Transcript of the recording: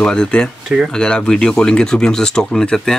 करवा देते हैं। ठीक है। अगर आप वीडियो कॉलिंग के थ्रू भी हमसे स्टॉक लेना चाहते हैं।